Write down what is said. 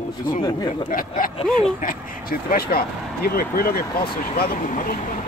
Su. Senti Pasquale, io per quello che posso ci vado pure, ma tu.